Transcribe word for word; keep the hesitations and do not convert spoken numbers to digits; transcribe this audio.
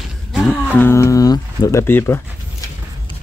Mm-mm. Look the people.